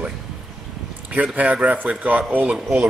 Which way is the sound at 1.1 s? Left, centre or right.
Right.